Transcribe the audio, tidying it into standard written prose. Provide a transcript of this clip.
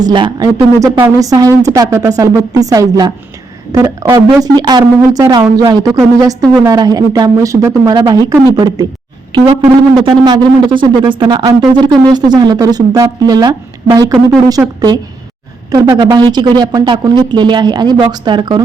साईजला आणि तुम्ही जर 5.75 इंच टाकत असाल 32 साईजला, तर ऑब्विसली आर्महोलचा राऊंड जो आहे तो कमी जास्त होणार आहे आणि त्यामुळे सुद्धा तुम्हाला बाही कमी पडते. किंवा पुढील मुंड्याचा आणि मागील मुंड्याचा समजत असताना अंतर जर कमी जास्त झालं तरी सुद्धा आपल्याला बाही कमी पडू शकते. तर बघा, बाहीची घडी आपण टाकून घेतलेली आहे आणि बॉक्स तयार करून.